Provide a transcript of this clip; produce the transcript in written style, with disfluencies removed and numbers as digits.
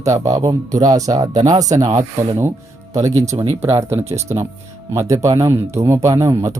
భావం, దురాశ, ధనాశన ఆత్మలను తొలగించమని ప్రార్థన చేస్తున్నాం. మద్యపానం, ధూమపానం, మత్తు.